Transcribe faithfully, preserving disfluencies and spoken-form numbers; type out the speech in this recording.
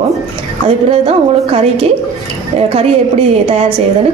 அது பிறகு தான் உங்களுக்கு கறிக்கு கறியை எப்படி தயார் செய்வதுன்னு.